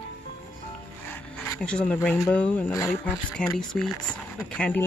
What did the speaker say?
And she's on the rainbow and the lollipops, candy sweets, a candy.